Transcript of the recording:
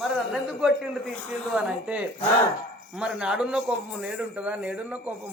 మరి నన్ను ఎందుకు కొట్టిండు తిట్టిండు అని అంటే, మరి నాడున్న కోపము నేడుంటదా, నేడున్న కోపం.